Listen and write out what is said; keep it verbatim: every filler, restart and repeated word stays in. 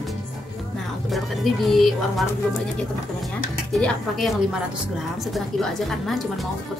Nah, untuk berapa kali di warung-warung juga banyak ya teman-teman ya. Jadi aku pakai yang lima ratus gram, setengah kilo aja karena cuma mau ukur.